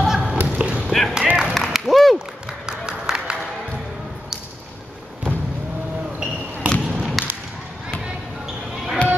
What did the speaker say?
Woo!